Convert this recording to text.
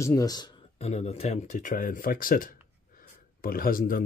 Using this in an attempt to try and fix it, but it hasn't done.